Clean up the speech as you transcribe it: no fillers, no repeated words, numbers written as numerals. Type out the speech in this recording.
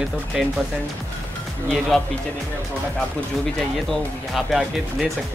तो 10% ये जो आप पीछे देख रहे हो प्रोडक्ट, आपको जो भी चाहिए तो यहाँ पे आके ले सकते।